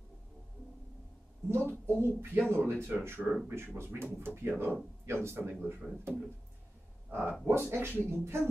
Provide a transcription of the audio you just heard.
Not all piano literature, which was written for piano, you understand English, right? Good. Was actually intended.